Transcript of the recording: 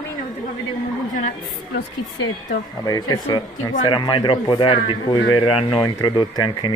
Ti fa vedere come funziona lo schizzetto. Vabbè, cioè, questo non sarà mai troppo tardi, in cui verranno introdotte anche in